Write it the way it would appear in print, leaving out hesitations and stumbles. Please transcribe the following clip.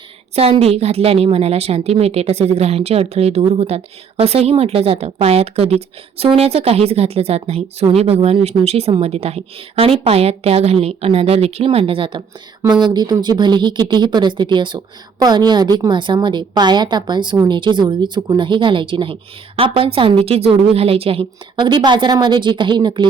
चांदी घातल्याने मनाला शांती मिळते, तसेच ग्रहांचे अडथळे दूर होतात असंही म्हटलं जातं. पायात कधीच सोन्याचं काहीच घातलं जात नाही. सोने भगवान विष्णूशी संबंधित आहे आणि पायात त्या घालणे अनादर देखील मानलं जातं. मग अगदी तुमची भलेही कितीही परिस्थिती असो, पण या अधिक मासामध्ये पायात आपण सोन्याची जोडवी चुकूनही घालायची नाही. आपण चांदीची जोडवी घालायची आहे. अगदी बाजारामध्ये जी काही नकली